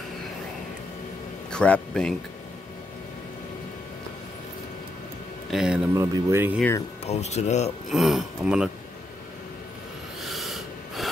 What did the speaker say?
Crap bank. And I'm gonna be waiting here, posted up. I'm gonna.